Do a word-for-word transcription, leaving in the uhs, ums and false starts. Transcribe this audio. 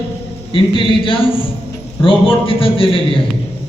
Intelligence robot तिथं दिलेली आहे.